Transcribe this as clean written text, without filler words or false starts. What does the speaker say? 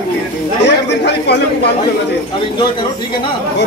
एक दिन खाली पहले को मालूम चलना चाहिए। अब एंजॉय करो, ठीक है ना।